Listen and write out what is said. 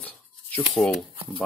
Чехол.